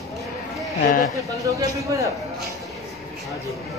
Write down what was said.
बंद हो गया बिग बाजार। हाँ जी।